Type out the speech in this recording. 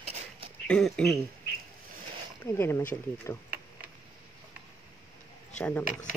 Pwede naman siya dito. Masyadong.